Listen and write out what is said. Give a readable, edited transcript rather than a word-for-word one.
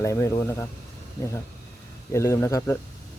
อะไรไม่รู้นะครับนี่ครับ อย่าลืมนะครับ